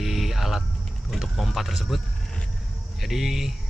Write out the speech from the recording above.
Alat untuk pompa tersebut. Jadi.